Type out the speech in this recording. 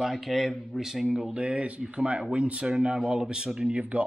Bike every single day. You come out of winter and now all of a sudden you've got